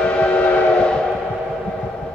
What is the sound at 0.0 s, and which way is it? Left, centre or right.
Train, left.